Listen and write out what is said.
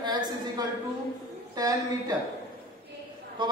X is equal to 10 metre. तो।